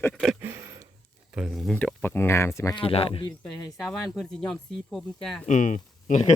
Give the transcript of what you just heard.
เบิ่งดอกบักงามสิมาขี้ลาย เอาดอกดินไปให้ชาวบ้านเพิ่นสิย้อมสีผมจ้า